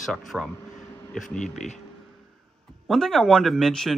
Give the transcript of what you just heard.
Sucked from if need be. One thing I wanted to mention